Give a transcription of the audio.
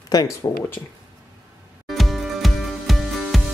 Thanks for watching.